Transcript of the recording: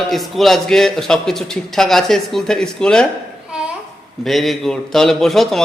School আজকে সবকিছু ঠিকঠাক আছে স্কুলে? হ্যাঁ। Very good. তাহলে বসো, তোমাকে।